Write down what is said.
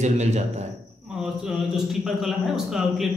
मिल जाता है। और जो स्ट्रिपर कॉलम है उसका आउटलेट।